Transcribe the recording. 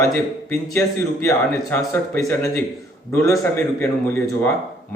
આજે 85 રૂપિયા અને 66 પૈસા નજીક ડોલર સામે રૂપિયાનું મૂલ્ય જોવા.